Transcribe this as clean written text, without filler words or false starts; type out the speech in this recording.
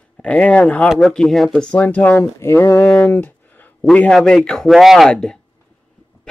And hot rookie Hampus Lindholm. And we have a quad.